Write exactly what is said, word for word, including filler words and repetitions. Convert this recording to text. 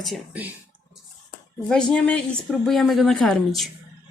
Weźmiemy i spróbujemy go nakarmić.